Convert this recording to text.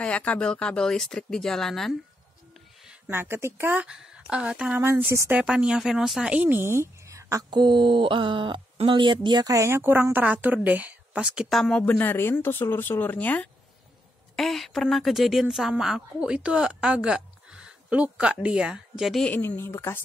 Kayak kabel-kabel listrik di jalanan. Nah, ketika tanaman si Stephania venosa ini, aku melihat dia kayaknya kurang teratur deh. Pas kita mau benerin tuh sulur-sulurnya, pernah kejadian sama aku itu agak luka dia. Jadi ini nih bekasnya.